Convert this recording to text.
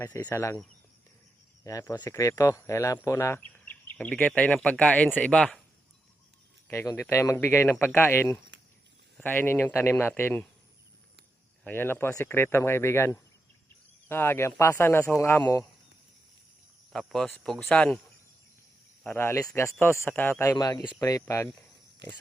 Isa-isa lang. Yan po ang sekreto. Kailangan po na magbigay tayo ng pagkain sa iba. Kaya kung di tayo magbigay ng pagkain, kakainin yung tanim natin. Ayan lang po ang sekreto, mga kaibigan. Pasa na sa akong amo. Tapos pugsan. Para alis gastos, saka tayo mag-spray pag.